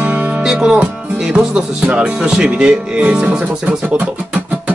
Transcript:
で、このドスドスしながら人差し指で、セコセコセコセコと。